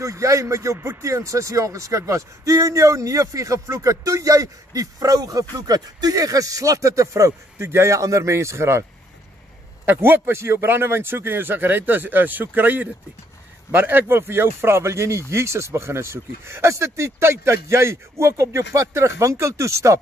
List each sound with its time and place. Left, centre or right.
0.0 s speech: right
9.8 s speech: right